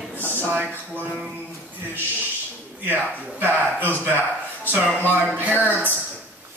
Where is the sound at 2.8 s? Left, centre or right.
Right.